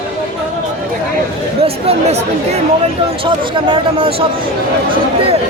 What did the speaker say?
Basement কি mobile টোবাইল সব, camera ট্যামেরা সব সত্যি।